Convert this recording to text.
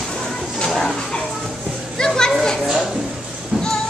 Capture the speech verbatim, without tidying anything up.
Look, what's this?